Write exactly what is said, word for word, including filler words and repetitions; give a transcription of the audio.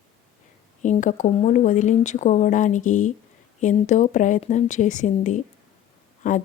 ఇంక కొమ్ములు వదిలించుకోవడానికి ఎంతో ప్రయత్నం చేసింది.